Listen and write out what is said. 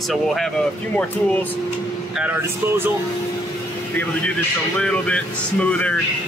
So we'll have a few more tools at our disposal, be able to do this a little bit smoother.